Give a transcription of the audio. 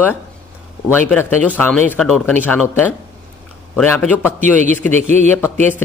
है वहीं पे रखते हैं जो सामने इसका डॉट का निशान होता है। और यहाँ पे जो पत्ती होएगी इसकी, देखिए ये पत्ती इस।